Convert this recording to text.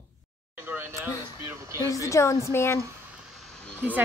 Right now, this beautiful Here's the Jones man. He's